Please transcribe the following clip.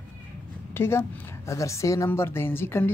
ٹھیک ہے؟ اگر 3 نمبر د اینزی.